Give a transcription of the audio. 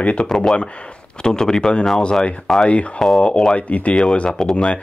Je to problém v tomto prípade naozaj aj Olight ETLS a podobné.